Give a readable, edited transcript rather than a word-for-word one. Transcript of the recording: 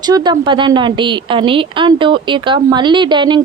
చూద్దాం పదండి ఆంటీ అని అంటూ ఇక మళ్ళీ డైనింగ్.